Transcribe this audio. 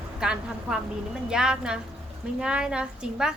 การทำความดีนี่มันยากนะ ไม่ง่ายนะ จริงปะ?